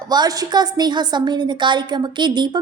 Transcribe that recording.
ವಾರ್ಷಿಕ ಸ್ನೇಹ ಸಮ್ಮೇಳನ ಕಾರ್ಯಕ್ರಮಕ್ಕೆ ದೀಪ.